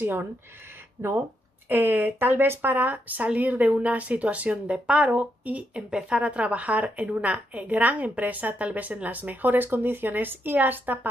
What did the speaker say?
¿No? Tal vez para salir de una situación de paro y empezar a trabajar en una gran empresa, tal vez en las mejores condiciones y hasta para